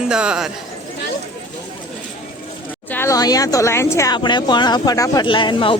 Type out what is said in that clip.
અંદર. ચાલો, અહીંયા તો લાઈન છે, આપણે પણ ફટાફટ લાઈનમાં.